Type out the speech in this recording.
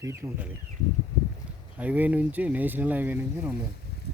ఫీట్లు ఉంటుంది. హైవే నుంచి, నేషనల్ హైవే నుంచి 2.